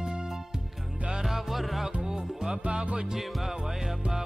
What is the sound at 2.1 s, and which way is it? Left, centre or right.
Music, centre.